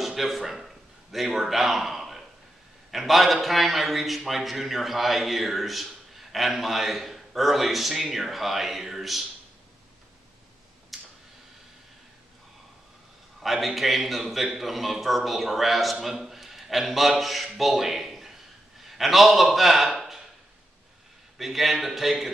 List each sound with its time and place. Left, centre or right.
0.0 s a sound: centre
1.1 s a man's voice: centre
10.9 s tick-tock: centre
13.4 s a man's voice: centre
21.4 s a man's voice: centre